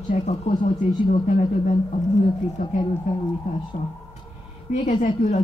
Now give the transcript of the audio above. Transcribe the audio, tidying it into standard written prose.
A kozmóci zsidó temetőben a bűrkripta kerül felújításra. Végezetül az